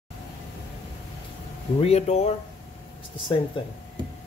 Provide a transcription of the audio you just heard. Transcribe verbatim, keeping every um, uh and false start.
Rear door, it's the same thing.